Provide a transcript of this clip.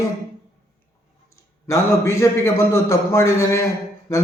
ನಾನು ಬಿಜೆಪಿಗೆ ಬಂದು ತಪ್ಪು ಮಾಡಿದ್ದೇನೆ. ನನ್ನ.